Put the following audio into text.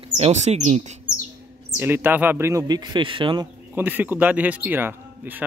É o seguinte, ele estava abrindo o bico e fechando com dificuldade de respirar. Deixar.